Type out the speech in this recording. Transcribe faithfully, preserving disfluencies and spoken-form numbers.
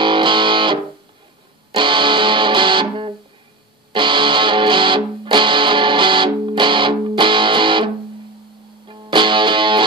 (no speech)